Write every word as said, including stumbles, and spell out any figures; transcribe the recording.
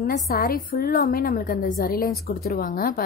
சாரீ ஃபுல்லாமே நம்மளுக்கு அந்த ஜரி லைன்ஸ் கொடுத்துருவாங்க.